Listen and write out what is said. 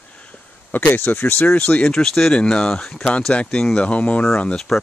Okay, so if you're seriously interested in contacting the homeowner on this